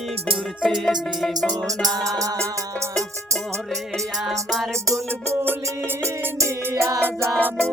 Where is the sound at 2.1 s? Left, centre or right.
Right.